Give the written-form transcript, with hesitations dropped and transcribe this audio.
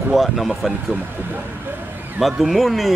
Kuwa na mafanikio makubwa. Madhumuni.